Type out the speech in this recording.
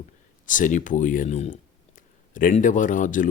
చనిపోయెను. రెండవ రాజులు.